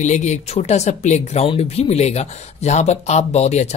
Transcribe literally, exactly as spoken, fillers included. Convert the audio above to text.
मिलेगी, एक छोटा सा प्ले ग्राउंड भी मिलेगा जहां पर आप बहुत ही अच्छा।